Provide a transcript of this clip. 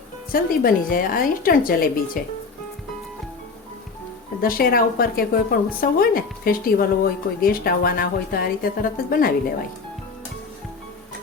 જલ્દી બની જાય. આ ઇન્સ્ટન્ટ જલેબી છે. દશેરા ઉપર કે કોઈ પણ ઉત્સવ હોય ને, ફેસ્ટિવલ હોય, કોઈ ગેસ્ટ આવવાના હોય તો આ રીતે તરત જ બનાવી લેવાય.